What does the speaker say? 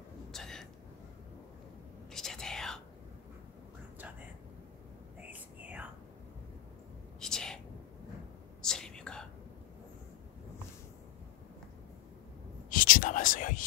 저는 리차드예요. 그럼 저는 레이슨이에요. 이제 슬림이가 2주 남았어요.